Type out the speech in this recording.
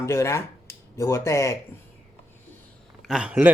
เจอนะ เดี๋ยวหัวแตก อ่ะเริ่ม